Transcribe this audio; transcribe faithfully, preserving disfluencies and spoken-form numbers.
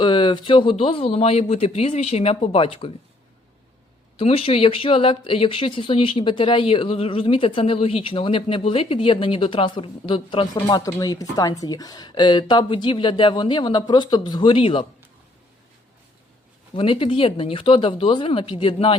Е, В цього дозволу має бути прізвище, ім'я по батькові. Тому що якщо елект... якщо ці сонячні батареї, розумієте, це нелогічно, вони б не були під'єднані до, трансфор... до трансформаторної підстанції, е, та будівля, де вони, вона просто б згоріла б. Вони під'єднані. Хто дав дозвіл на під'єднання?